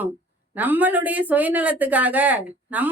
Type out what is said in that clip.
நம்மளுடைய சுயநலத்துக்காக.